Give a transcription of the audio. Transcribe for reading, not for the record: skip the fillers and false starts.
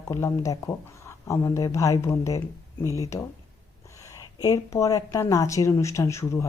করলাম, দেখো আমাদের ভাই বোনদের মিলিত। এরপর একটা নাচের অনুষ্ঠান শুরু হয়।